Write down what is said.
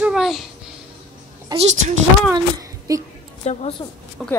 I just turned it on. That wasn't okay.